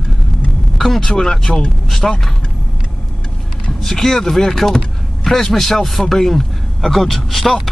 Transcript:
Come to an actual stop, secure the vehicle, praise myself for being a good stop.